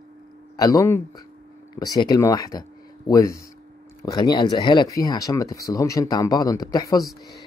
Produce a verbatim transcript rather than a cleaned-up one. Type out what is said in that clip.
Along بس هي كلمة واحدة with، وخليني ألزقها لك فيها عشان ما تفصلهمش انت عن بعض وانت بتحفظ.